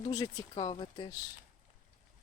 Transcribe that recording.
Дуже цікаве теж.